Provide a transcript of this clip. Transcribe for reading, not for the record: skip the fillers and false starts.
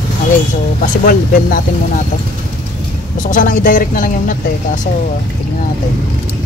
Okay, so possible bend natin muna to. Gusto ko sanang i-direct na lang yung nut eh, kaso tignan natin.